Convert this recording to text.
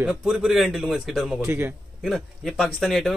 मैं पूरी पूरी गारंटी लूंगा इसकी डर्माकोल। ठीक है, ठीक है ना। ये पाकिस्तानी आइटम है।